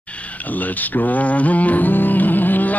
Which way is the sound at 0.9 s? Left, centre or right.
Left.